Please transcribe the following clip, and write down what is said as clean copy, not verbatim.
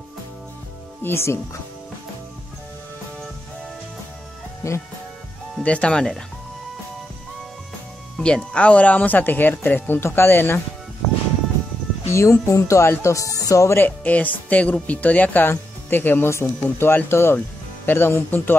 y 5. Miren, de esta manera. Bien, ahora vamos a tejer 3 puntos cadena y un punto alto sobre este grupito de acá. Tejemos un punto alto doble, perdón, un punto